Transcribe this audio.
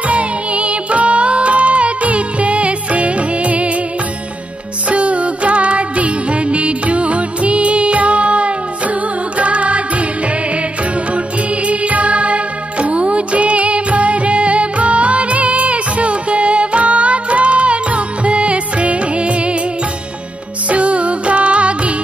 नहीं बोदित से सुगा दिहली जूठी आए। सुगा दिले जूठी आए। पूजे मर बोरे सुगवा धनुख से सुगा।